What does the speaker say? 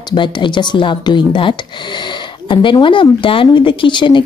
But I just love doing that. And then when I'm done with the kitchen